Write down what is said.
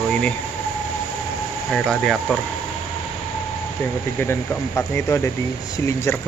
Ini air radiator. Itu yang ketiga dan keempatnya itu ada di silinder.